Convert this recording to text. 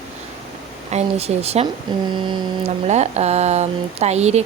അതിന് ശേഷം നമ്മൾ തൈര്.